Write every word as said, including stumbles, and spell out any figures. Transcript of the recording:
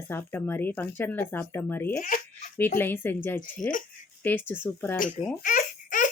சாப்பிட்ட மாதிரியே, ஃபங்க்ஷனில் சாப்பிட்ட மாதிரியே வீட்லையும் செஞ்சாச்சு. டேஸ்ட்டு சூப்பராக இருக்கும்.